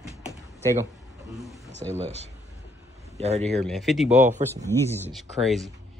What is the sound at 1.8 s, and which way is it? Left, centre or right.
Speech, centre.